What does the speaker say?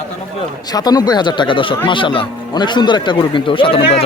97,000 টাকা দর্শক, মাশাআল্লাহ, অনেক সুন্দর একটা গরু কিন্তু 97,000।